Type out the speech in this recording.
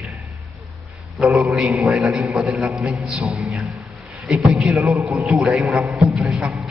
La loro lingua è la lingua della menzogna e poiché la loro cultura è una putrefatta